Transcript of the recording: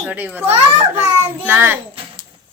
இவர் தான். நான்.